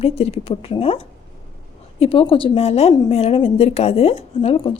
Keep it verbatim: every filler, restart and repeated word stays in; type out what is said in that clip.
அப்படியே திருப்பி போட்டுருங்க. இப்போது கொஞ்சம் மேலே மேலே வெந்திருக்காது, அதனால் கொஞ்சம்.